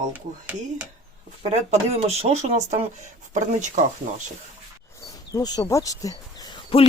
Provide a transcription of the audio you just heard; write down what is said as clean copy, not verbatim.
І вперед подивимося, що ж у нас там в парничках наших. Ну що, бачите,